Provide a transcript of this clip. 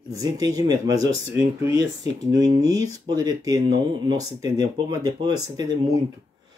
Desentendimento, mas eu intuí assim que no início poderia ter não se entender um pouco, mas depois vai se entender muito.